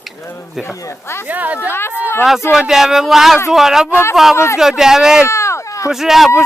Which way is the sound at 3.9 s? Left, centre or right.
Left.